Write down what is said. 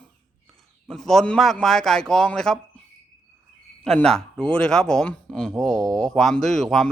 มันซนมากมายก่ายกองเลยครับ นั่นน่ะ ดูเลยครับผมโอ้โหความดื้อความ